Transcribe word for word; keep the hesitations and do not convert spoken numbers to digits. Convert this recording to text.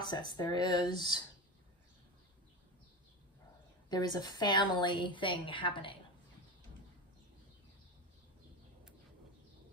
There is, there is a family thing happening.